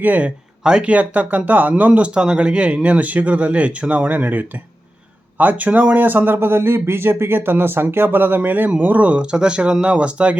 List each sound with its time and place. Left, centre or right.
0.0 s speech: right
0.6 s speech: centre
0.9 s speech: right
1.9 s speech: right
9.2 s speech: centre